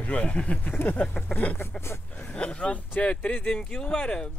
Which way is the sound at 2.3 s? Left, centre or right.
Centre.